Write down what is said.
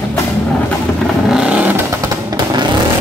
(no speech)